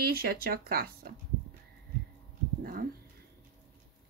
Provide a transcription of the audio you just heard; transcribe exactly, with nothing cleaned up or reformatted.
Și acea casă. Da?